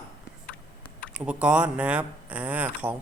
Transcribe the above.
อุปกรณ์นะครับของ